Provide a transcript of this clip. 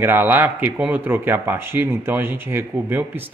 Lá, porque como eu troquei a pastilha, então a gente recua bem o pistão.